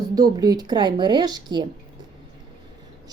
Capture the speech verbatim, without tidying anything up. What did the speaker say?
Оздоблюють край мережки.